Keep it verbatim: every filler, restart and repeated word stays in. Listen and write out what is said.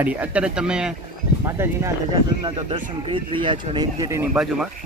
અત્યારે તમે માતાજીના ધજાસ્તંભના તો દર્શન કરી જ રહ્યા છો અને એક્ઝેક્ટ એની બાજુમાં.